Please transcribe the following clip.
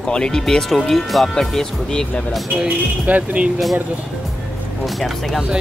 Quality based होगी तो आपका टेस्ट खुद ही एक लेवल आता है। बेहतरीन, ज़बरदस्त। वो कैप्सिकम।